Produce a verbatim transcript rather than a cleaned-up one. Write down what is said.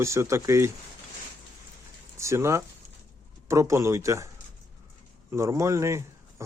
Ось отакий. Ціна пропонуйте. Нормальний.